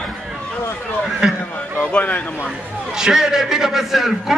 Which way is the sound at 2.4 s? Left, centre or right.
Centre.